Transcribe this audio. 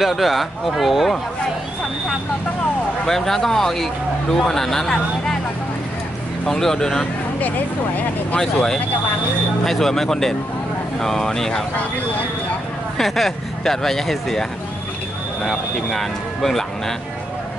เลือกด้วยเหรอ โอ้โห เดี๋ยวไปช้ำๆเราต้องเอาออก ใบช้ำต้องออกอีกดูขนาดนั้น ตัดไม่ได้เราต้อง ต้องเลือกด้วยนะ ต้องเด็ดให้สวยค่ะเด็ด ให้สวย ก็จะวางให้สวย ให้สวยไหมคนเด็ด อ๋อ นี่ครับ ไปที่เหลือเสีย จัดไปให้เสียนะครับทีมงานเบื้องหลังนะ